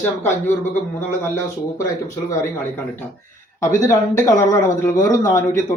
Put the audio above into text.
നമുക്ക് 500 രൂപയ്ക്ക് മൂന്നുള്ള നല്ല സൂപ്പർ ഐറ്റംസുകൾ വേറെയും കാണിക്കാൻ കിട്ടാം. അപ്പൊ ഇത് രണ്ട് കളറിലാണ് വന്നിട്ടുള്ളത്. വെറും 400.